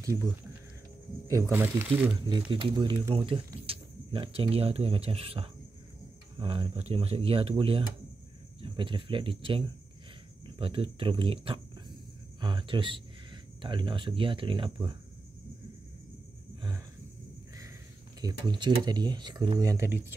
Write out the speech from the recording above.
Tiba. Bukan mati tiba, dia tiba-tiba dia pun kata nak change gear tu macam susah. Lepas tu dia masuk gear tu boleh lah. Sampai traffic light dia change. Lepas tu terus bunyi tak. Terus tak boleh nak masuk gear, tak boleh nak apa. Okay, punca dia tadi skru yang tadi.